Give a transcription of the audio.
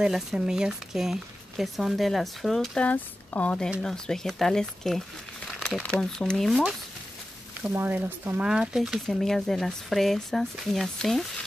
De las semillas que son de las frutas o de los vegetales que consumimos, como de los tomates y semillas de las fresas y así.